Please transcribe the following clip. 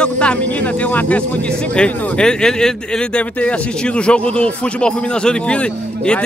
Jogo das meninas tem um acréscimo de 5 minutos. Ele deve ter assistido o jogo do futebol feminino nas Olimpíadas e